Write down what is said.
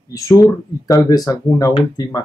y sur, y tal vez alguna última.